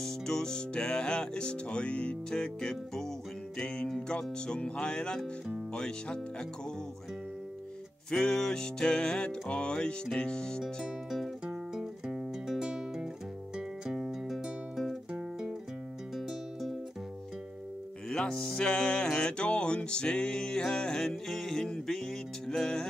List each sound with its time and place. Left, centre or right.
0.0 s music: centre
8.1 s music: centre
11.4 s music: centre
16.2 s music: centre
18.1 s music: centre